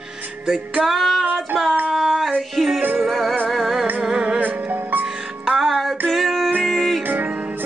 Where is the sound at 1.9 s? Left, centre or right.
Centre.